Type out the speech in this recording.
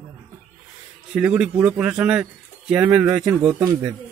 শিলিগুড়ি পুর প্রশাসনের চেয়ারম্যান রয়েছেন গৌতম দেব।